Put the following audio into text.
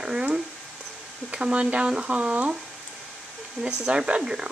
Room. We come on down the hall, and this is our bedroom.